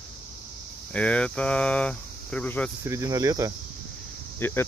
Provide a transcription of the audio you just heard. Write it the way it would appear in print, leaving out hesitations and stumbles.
Это приближается середина лета. И это